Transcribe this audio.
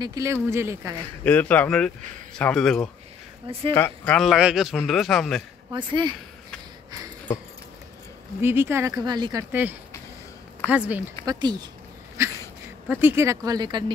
के लिए मुझे लेकर आया। इधर सामने सामने देखो, वैसे कान लगा के सुन रहे सामने। वैसे बीवी का रखवाली करते हस्बैंड, पति के रखवाली करने।